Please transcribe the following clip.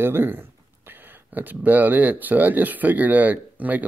That's about it. So I just figured I'd make a